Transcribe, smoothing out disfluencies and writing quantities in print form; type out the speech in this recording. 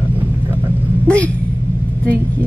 Thank you.